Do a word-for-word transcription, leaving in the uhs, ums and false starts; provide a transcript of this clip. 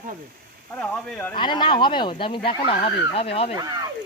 আরে হবে, আরে না হবে, ও তুমি দেখো না, হবে হবে হবে।